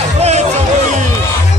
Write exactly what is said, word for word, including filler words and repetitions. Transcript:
Eita, juiz!